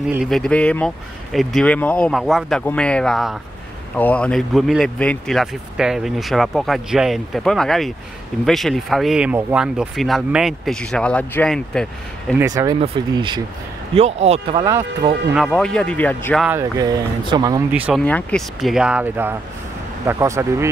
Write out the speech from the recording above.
Li vedremo e diremo: oh, ma guarda com'era nel 2020 la Fifth Avenue, c'era poca gente. Poi magari invece li faremo quando finalmente ci sarà la gente e ne saremo felici. Io ho tra l'altro una voglia di viaggiare che insomma non vi so neanche spiegare da cosa deriva.